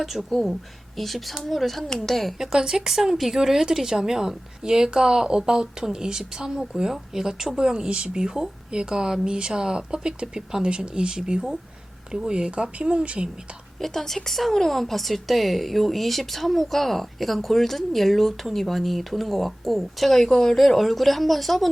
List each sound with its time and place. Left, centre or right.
0.0 s speech: centre
2.4 s a woman's voice: centre
12.3 s speech: right
13.7 s a woman's voice: centre